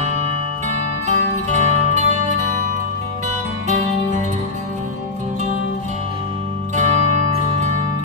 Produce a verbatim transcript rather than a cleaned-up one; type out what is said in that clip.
(no speech)